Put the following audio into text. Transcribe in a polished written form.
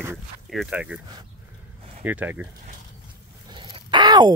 You're a tiger. You're a tiger. Ow!